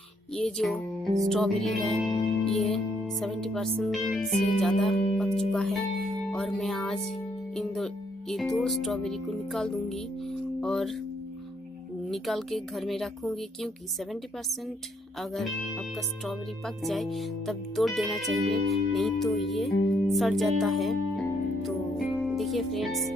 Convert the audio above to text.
ये जो स्ट्रॉबेरी है ये 70% से ज़्यादा पक चुका है और मैं आज ये दो स्ट्रॉबेरी को निकाल दूंगी और निकाल के घर में रखूंगी, क्योंकि 70% अगर आपका स्ट्रॉबेरी पक जाए तब तोड़ देना चाहिए, नहीं तो ये सड़ जाता है। तो देखिए फ्रेंड्स।